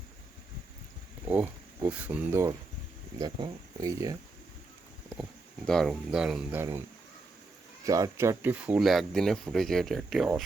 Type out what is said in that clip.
ওহ, খুব সুন্দর। দেখো এই যে, ও দারুণ দারুণ দারুণ। চারটি ফুল একদিনে ফুটেছে, এটা একটি।